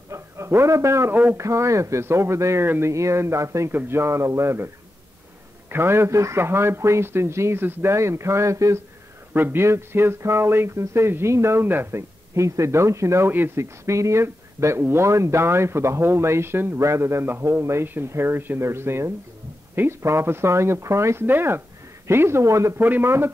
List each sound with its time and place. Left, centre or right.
0.1 s a sound: right
1.1 s a man's voice: right
1.4 s speech: right
5.7 s speech: right
9.3 s speech: right
13.3 s a man's voice: right
13.8 s speech: right
22.8 s a man's voice: right